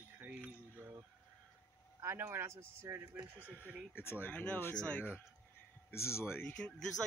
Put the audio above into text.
Crazy, bro. I know we're not supposed to stare at it, but it's just so pretty. It's like, I know, it's like, yeah. This is like, you can, there's like.